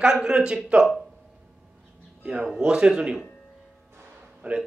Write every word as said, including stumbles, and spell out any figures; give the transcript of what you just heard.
एकाग्र चित्त या होसे चुनिउ। अले।